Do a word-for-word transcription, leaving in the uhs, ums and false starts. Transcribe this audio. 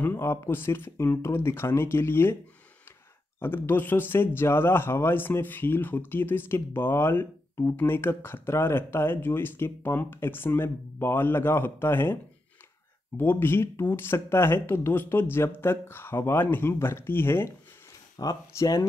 हूँ आपको सिर्फ इंट्रो दिखाने के लिए। अगर दो सौ से ज़्यादा हवा इसमें फील होती है तो इसके बाल टूटने का खतरा रहता है। जो इसके पंप एक्शन में बाल लगा होता है वो भी टूट सकता है। तो दोस्तों जब तक हवा नहीं भरती है आप चैन।